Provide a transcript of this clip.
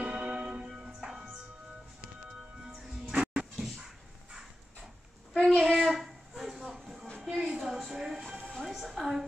Bring it here. Here you go, sir. What is our